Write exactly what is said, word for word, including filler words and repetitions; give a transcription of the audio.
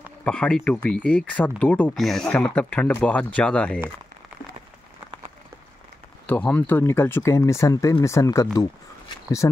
पहाड़ी टोपी, एक साथ दो टोपियां, इसका मतलब ठंड बहुत ज़्यादा है। तो हम तो निकल चुके हैं मिशन पे, मिशन कद्दू। मिशन।